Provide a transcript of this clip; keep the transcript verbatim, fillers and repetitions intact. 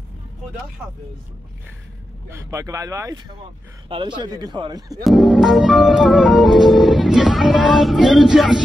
خذها حافظ. ماكو بعد وايد؟ تمام. هذا ليش ادق الهورن؟ يا عراق ترجع.